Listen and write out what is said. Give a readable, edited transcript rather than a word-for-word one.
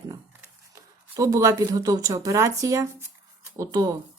То була підготовча операція. Ото.